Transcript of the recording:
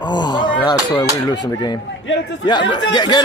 Oh, that's why we're losing the game. Yeah, get.